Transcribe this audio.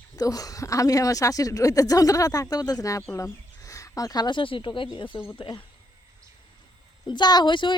তো আমি আমার শাশুড়ি রইতে যন্ত্রণা থাকতে পারতেছি না, পড়লাম। আমার খালা শাশুড়ি টোকাই দিয়েছে বোধহয়। যা হয়েছে।